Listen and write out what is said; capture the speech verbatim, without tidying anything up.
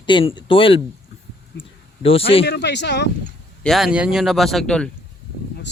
ten, twelve. Dose. Ay, meron pa isa oh. Yan, yan yung nabasag, dol.